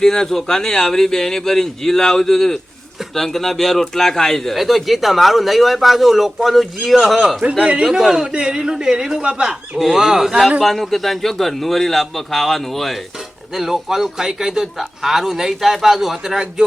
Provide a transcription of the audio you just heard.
ના ચોખા નહીં, આવરી બેની ભરીને જી લાવું છું તો ટંકના બે રોટલા ખાય છે. એ તો જે તમારું નહીં હોય પાછું લોકોનું જી હ. ડેરીનું, ડેરીનું, ડેરીનું બાપા. ડેરીનું જ લાવવાનું કે તને ચો ઘરનું વળી લાવવા ખાવાનું હોય? એટલે લોકોનું ખાઈ ખાઈ તો સારું નહીં થાય પાછું, હત રાખજો.